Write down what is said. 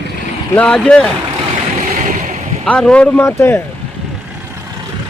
ને આજે આ રોડ માથે.